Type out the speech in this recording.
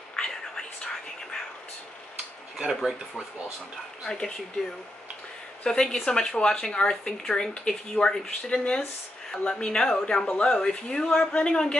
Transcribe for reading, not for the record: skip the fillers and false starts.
I don't know what he's talking about. You gotta break the fourth wall sometimes. I guess you do. So thank you so much for watching our Think Drink. If you are interested in this, let me know down below. If you are planning on getting